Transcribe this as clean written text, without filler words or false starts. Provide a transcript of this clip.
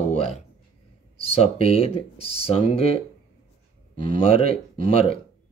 हुआ है, सफेद संगमरमर।